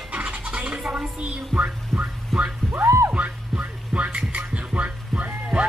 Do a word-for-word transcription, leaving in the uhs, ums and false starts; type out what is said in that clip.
Ladies, I wanna see you work, work, work, work, work, work, work, work, and work, work, work.